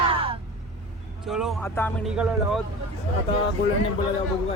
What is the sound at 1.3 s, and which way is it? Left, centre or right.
Speech, centre.